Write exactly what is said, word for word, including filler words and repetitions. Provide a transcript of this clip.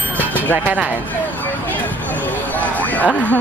ใจแค่ไหน